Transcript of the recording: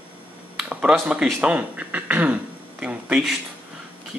A próxima questão tem um texto que